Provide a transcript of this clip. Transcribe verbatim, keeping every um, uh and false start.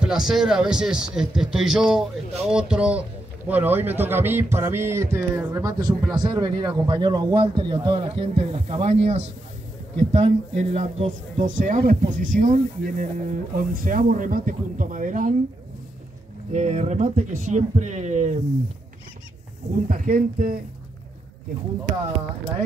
Placer, a veces este, estoy yo, está otro. Bueno, hoy me toca a mí. Para mí este remate es un placer venir a acompañarlo a Walter y a toda la gente de las cabañas que están en la doceava exposición y en el onceavo remate junto a Maderán. Eh, remate que siempre junta gente, que junta la